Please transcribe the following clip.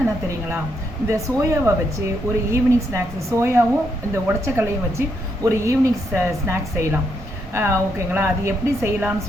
என்ன தெரியுங்களா? இந்த சோயாவை வச்சு ஒரு ஈவினிங் ஸ்நாக்ஸ், சோயாவும் இந்த உடச்சக்கல்லையும் வச்சு ஒரு ஈவினிங் ஸ்நாக்ஸ் செய்யலாம். ஓகேங்களா? அது எப்படி செய்யலாம்னு.